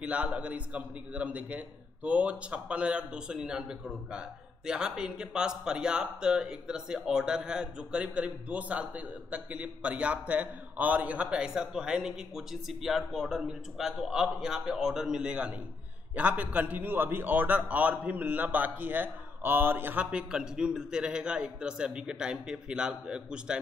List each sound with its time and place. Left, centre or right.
0.0 s speech: centre